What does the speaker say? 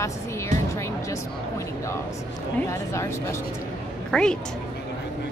Classes a year and train just pointing dogs. Okay. That is our specialty. Great.